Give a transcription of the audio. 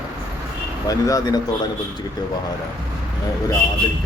വനിതാ ദിനത്തോടനുബന്ധിച്ച് കിട്ടിയ ഉപഹാരമാണ്. ഒരു ആദരിക്കൽ.